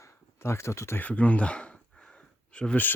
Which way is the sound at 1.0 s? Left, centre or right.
Centre.